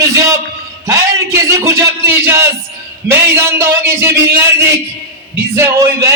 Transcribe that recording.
Yok. Herkesi kucaklayacağız. Meydanda o gece binlerdik. Bize oy ver.